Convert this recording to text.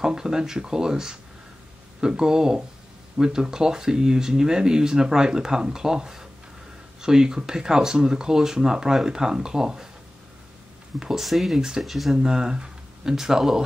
Complementary colours that go with the cloth that you're using. You may be using a brightly patterned cloth, so you could pick out some of the colours from that brightly patterned cloth and put seeding stitches in there into that little.